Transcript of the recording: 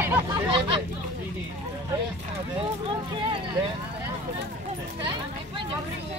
Sinistra, destra, destra, destra.